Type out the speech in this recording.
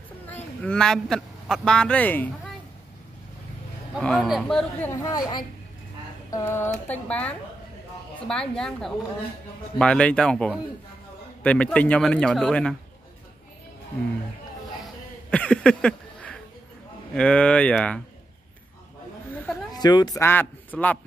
ណែមអត់បានទេ បងប្អូនអ្នកមើលរូបរាងឲ្យហើយអាចទិញបានសប្បាយម្យ៉ាងតើបងប្អូន បាយលេងទៅបងប្អូនតែមិនទិញខ្ញុំហ្នឹងខ្ញុំអត់លក់ទេណាអើយយ៉ា មានប៉ុណ្ណា ជូតស្អាតស្លាប់។